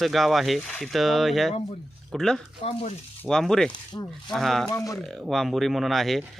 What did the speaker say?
गाव आहे तिथं ह्या कुठलं? वांबुरे, हां, वांबुरी म्हणून आहे.